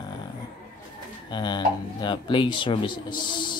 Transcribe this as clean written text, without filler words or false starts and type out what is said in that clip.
And play services.